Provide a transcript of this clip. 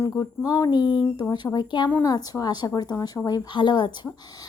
Good morning. তোমরা সবাই কেমন আছো? আশা করি তোমরা সবাই ভালো আছো।